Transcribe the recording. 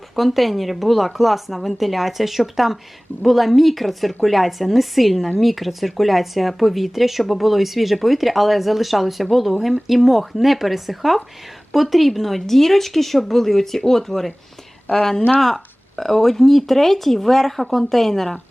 В контейнері була класна вентиляція, щоб там була мікроциркуляція, не сильна мікроциркуляція повітря, щоб було і свіже повітря, але залишалося вологим, і мох не пересихав. Потрібно дірочки, щоб були оці отвори, на 1/3 верха контейнера.